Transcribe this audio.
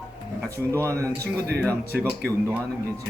같이 운동하는 친구들이랑 즐겁게 운동하는 게 제일.